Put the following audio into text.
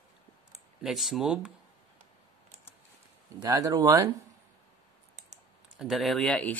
Let's move. The other one, other area is